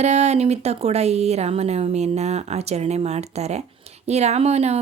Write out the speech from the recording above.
ಅದರ ನಿಮಿತ್ತ ಕೂಡ ಈ ರಾಮನವಮಿಯನ್ನು ಆಚರಣೆ ಮಾಡ್ತಾರೆ. ಈ ರಾಮನವಮಿ.